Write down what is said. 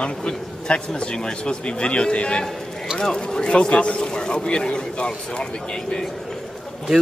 Don't quit text messaging when you're supposed to be videotaping. Oh no, we're gonna stop it somewhere. I hope we get to go to McDonald's. I want to be gangbang.